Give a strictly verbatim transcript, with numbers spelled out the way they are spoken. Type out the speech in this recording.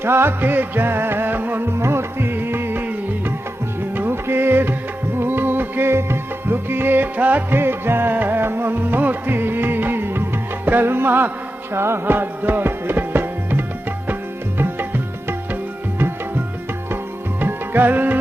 থাকে যেমন মতি, ঝিনুকের বুকে লুকিয়ে থাকে যেমন মতি, কলমা শাহাদতে। কল।